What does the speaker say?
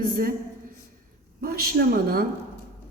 Başlamadan.